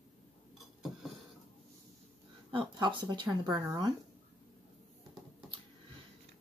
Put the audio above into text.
Oh, it helps if I turn the burner on.